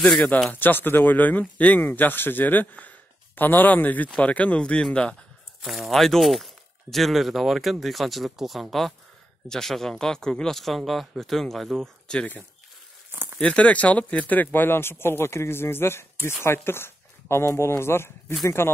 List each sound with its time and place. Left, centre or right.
0.0 s speech: centre
0.5 s speech: left
5.6 s speech: centre
13.4 s speech: centre; by 18.7 s left